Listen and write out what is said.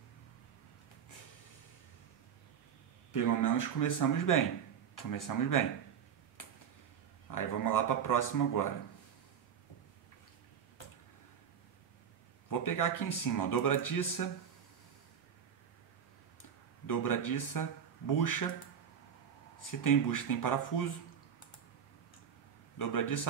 Pelo menos começamos bem. Começamos bem. Aí vamos lá para a próxima agora. Vou pegar aqui em cima, ó, dobradiça, dobradiça, bucha. Se tem bucha, tem parafuso. Dobradiça.